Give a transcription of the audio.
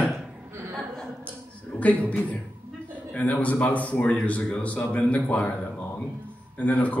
I said, okay, I'll be there. And that was about 4 years ago, so I've been in the choir that long. And then, of course,